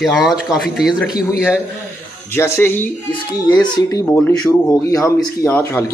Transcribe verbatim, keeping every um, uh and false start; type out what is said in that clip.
आंच काफ़ी तेज़ रखी हुई है। जैसे ही इसकी ये सीटी बोलनी शुरू होगी, हम इसकी आंच हल्की।